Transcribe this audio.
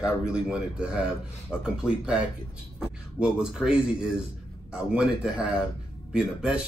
I really wanted to have a complete package. What was crazy is I wanted to have be in the best